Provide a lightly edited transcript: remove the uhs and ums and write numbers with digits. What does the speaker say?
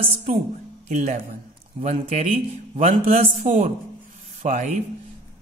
2 11, 1 carry, 1 plus 4 5.